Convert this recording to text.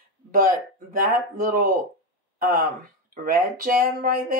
But that little red gem right there.